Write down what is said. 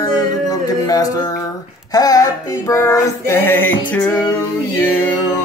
Little Master. Happy birthday to you.